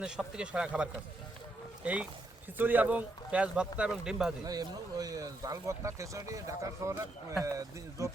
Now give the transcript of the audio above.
সব থেকে সেরা খাবার খাচ্ছে এই খিচুড়ি এবং পেঁয়াজ ভর্তা এবং ডিম ভাজি। না, এমনি ওই জাল ভর্তা, খিচুড়ি ঢাকা শহরে।